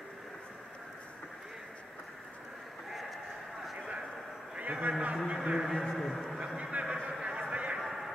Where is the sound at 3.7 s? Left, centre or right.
Right.